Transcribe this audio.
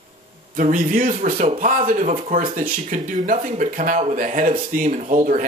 The reviews were so positive, of course, that she could do nothing but come out with a head of steam and hold her head.